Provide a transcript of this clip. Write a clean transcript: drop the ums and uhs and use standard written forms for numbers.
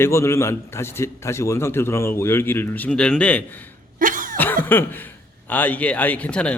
제거 누르면 다시 원상태로 돌아가고 열기를 누르시면 되는데 아, 이게 괜찮아요.